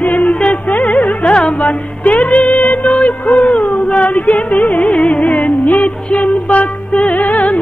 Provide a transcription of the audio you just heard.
Sevda var, derin uykular gibi, niçin baktın?